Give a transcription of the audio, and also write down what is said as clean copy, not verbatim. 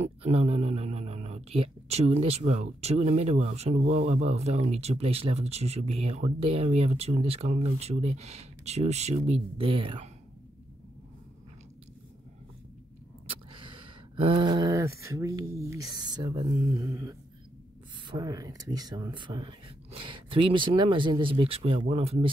No. Yeah, 2 in this row, 2 in the middle row. So in the row above, the only 2 places left. The 2 should be here or there. We have a 2 in this column, no 2 there. 2 should be there. 3, 7, 5, 3, 7, 5. 3 missing numbers in this big square. One of the missing.